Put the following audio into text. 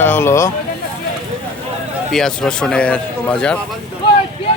হলো পেঁয়াজ রসুনের বাজার।